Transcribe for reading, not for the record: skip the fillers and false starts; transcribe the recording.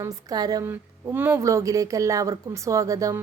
നമസ്കാരം. ഉമ്മു വ്ലോഗിലേക്ക് എല്ലാവർക്കും സ്വാഗതം.